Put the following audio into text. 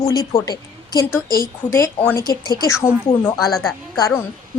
ফুলি ফোটে, কিন্তু এই খুদে অনেকের থেকে সম্পূর্ণ আলাদা, কারণ।